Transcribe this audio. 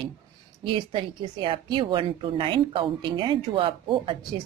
ये इस तरीके से आपकी 1 to 9 counting है जो आपको अच्छे।